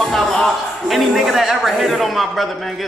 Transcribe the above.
Fuck out of any nigga that ever hated on my brother, man, get.